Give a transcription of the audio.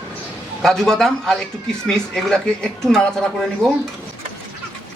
কাজু বাদাম আর একটু কিশমিশ, এগুলাকে একটু নাড়াচাড়া করে নিব।